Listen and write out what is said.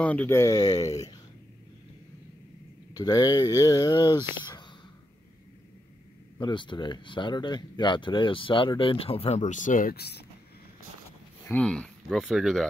Doing today? Today is, what is today? Saturday? Yeah, today is Saturday, November 6th. Go figure that.